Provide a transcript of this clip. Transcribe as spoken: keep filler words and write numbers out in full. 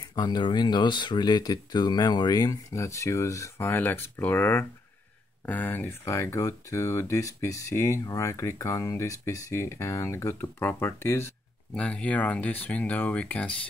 Under Windows, related to memory, let's use File Explorer. And if I go to this P C, right click on this P C and go to Properties, then here on this window we can see